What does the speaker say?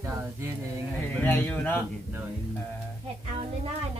ເຈົ້າຊິເຮັດເອງ ເຮັດໄດ້ຢູ່ເນາະ. ໂດຍ. ເຮັດເອົານ້ອຍໆ